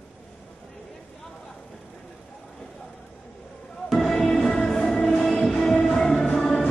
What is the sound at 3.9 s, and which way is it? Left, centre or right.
Music, centre.